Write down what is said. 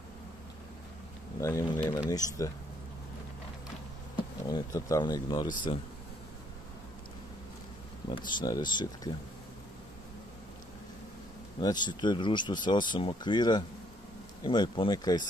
Na njemu nema ništa. On je totalno ignorisan. Matična rešetka. Znači, to je društvo sa 8 okvira. Imaju poneka i